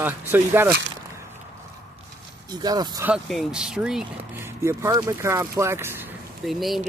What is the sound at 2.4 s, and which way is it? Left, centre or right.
Speech, centre.